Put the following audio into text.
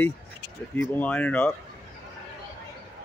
The people lining up.